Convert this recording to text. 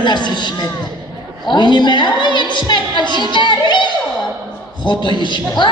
Narsa yetishmaydi. Nima u yetishmayotgan shuncha? Xotin yetishmaydi.